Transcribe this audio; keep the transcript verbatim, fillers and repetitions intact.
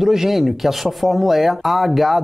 Hidrogênio, que a sua fórmula é A H.